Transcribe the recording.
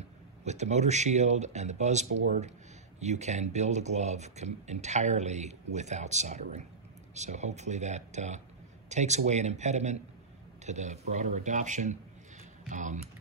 With the motor shield and the BuzzBoard, you can build a glove entirely without soldering. So hopefully that takes away an impediment to the broader adoption.